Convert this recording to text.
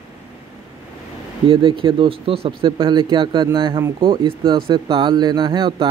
ये देखिए दोस्तों, सबसे पहले क्या करना है हमको, इस तरह से तार लेना है और तार।